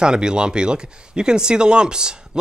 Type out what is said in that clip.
Trying to be lumpy. Look, you can see the lumps.